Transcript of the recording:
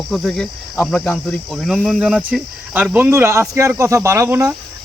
পক্ষ থেকে আপনাকে আন্তরিক অভিনন্দন জানাচ্ছি। আর বন্ধুরা, আজকে আর কথা বাড়াবো না।